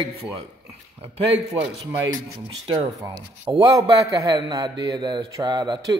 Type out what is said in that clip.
Peg float. A peg float's made from styrofoam. A while back I had an idea that I tried. I took